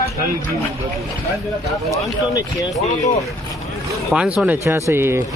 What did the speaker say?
586.